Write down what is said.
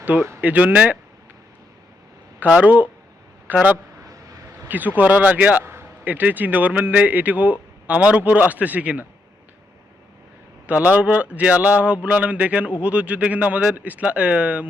তো এজন্যে কারো খারাপ কিছু করার আগে এটাই চিন্তা করবেন যে এটুকু আমার উপর আসতেছে কিনা। তো আল্লাহর উপর যে আল্লাহ রাব্বুল আলামিন দেখেন উহুদের যুদ্ধে কিন্তু আমাদের ইসলাম।